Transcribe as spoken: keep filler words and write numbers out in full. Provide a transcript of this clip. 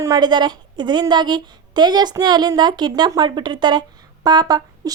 ಮಾಡಿದ್ದಾರೆ. ಇದರಿಂದಾಗಿ ತೇಜಸ್ನೇ ಅಲ್ಲಿಂದ ಕಿಡ್ನಾಪ್ ಮಾಡಿಬಿಟ್ಟಿರ್ತಾರೆ. ಪಾಪ.